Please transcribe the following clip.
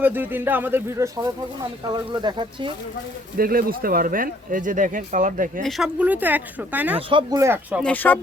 দুই তিনটা। আমাদের ভিডিওর সাথে থাকুন, আমি কালারগুলো দেখাচ্ছি, দেখলে বুঝতে পারবেন। এই যে দেখেন কালার দেখেন। সবগুলো তো 100, তাই না? হ্যাঁ, সবগুলো 100। সব।